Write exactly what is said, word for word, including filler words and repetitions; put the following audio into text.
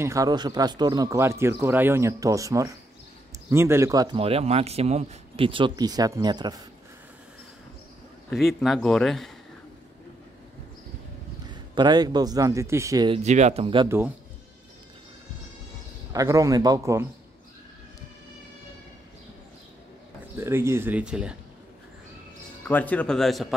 Хорошую просторную квартирку в районе Тосмор, недалеко от моря, максимум пятьсот пятьдесят метров. Вид на горы. Проект был сдан в две тысячи девятом году. Огромный балкон. Дорогие зрители, квартира продается по